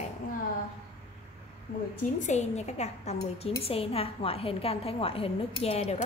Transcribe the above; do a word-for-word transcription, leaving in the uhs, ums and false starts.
Khoảng mười chín xăng ti mét nha các anh, tầm mười chín xăng ti mét ha. Ngoại hình các anh thấy ngoại hình nước da đều rất.